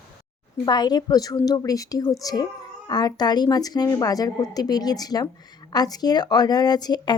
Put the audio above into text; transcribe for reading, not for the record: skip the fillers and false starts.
বাইরে প্রচণ্ড বৃষ্টি হচ্ছে, আর তারই মাঝখানে আমি বাজার করতে বেরিয়েছিলাম। আজকের অর্ডার আছে।